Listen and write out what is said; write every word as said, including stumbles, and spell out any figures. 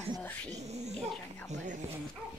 She is right now, but.